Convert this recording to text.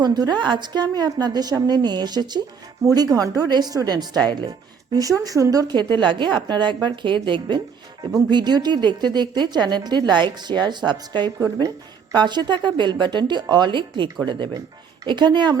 বন্ধুরা, আজকে আমি আপনাদের সামনে নিয়ে এসেছি মুড়ি ঘন্ট রেস্টুরেন্ট স্টাইলে। ভীষণ সুন্দর খেতে লাগে, আপনারা একবার খেয়ে দেখবেন এবং ভিডিওটি দেখতে দেখতে চ্যানেলটি like, share, subscribe করবেন, পাশে থাকা বেল বাটনটি অলে ক্লিক করে দেবেন। এখানে আমরা